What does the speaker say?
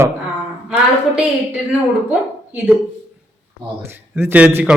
ആ, മാളക്കുട്ടി ഇട്ടിരുന്ന ഉടുപ്പും ഇതും. അതെ. ഇത് ചേച്ചിക്കുള്ള.